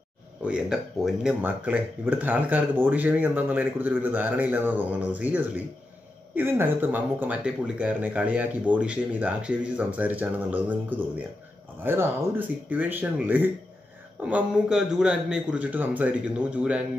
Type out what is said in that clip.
ഓ എന്റെ പൊന്ന് മക്കളെ, ഇവിടുത്തെ ആൾക്കാർക്ക് ബോഡി ഷേമിങ് എന്താണെന്നുള്ളതിനെക്കുറിച്ച് വലിയ ധാരണയില്ലെന്നാണ് തോന്നുന്നത്. സീരിയസ്ലി, ഇതിന്റെ അകത്ത് മമ്മൂക്ക മറ്റേ പുള്ളിക്കാരനെ കളിയാക്കി ബോഡി ഷെയിം ചെയ്ത് ആക്ഷേപിച്ച് സംസാരിച്ചാണെന്നുള്ളത് നിങ്ങൾക്ക് തോന്നിയ, അതായത് ആ ഒരു സിറ്റുവേഷനിൽ മമ്മൂക്ക ജൂഡ് ആന്റണിയെ കുറിച്ചിട്ട് സംസാരിക്കുന്നു, ജൂഡ്.